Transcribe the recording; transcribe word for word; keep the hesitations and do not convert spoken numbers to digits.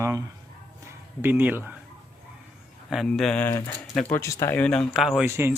Vinyl. And then, nag-purchase tayo ng kahoy since.